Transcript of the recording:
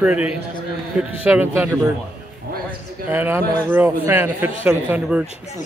Pretty 57 Thunderbird, and I'm a real fan of 57 Thunderbirds.